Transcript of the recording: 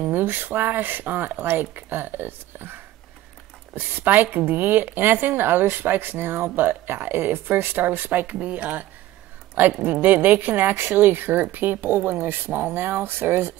Newsflash, Spike B, and I think the other spikes now, but it first started with Spike B, like, they can actually hurt people when they're small now, so there's